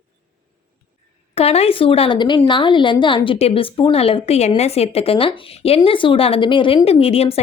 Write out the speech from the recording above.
கடாய் சூடானதுமே 4லேருந்து 5 table spoon அளவுக்கு எண்ணெய் சேர்த்துக்கோங்க. எண்ணெய் சூடானதுமே 2 மீடியம்.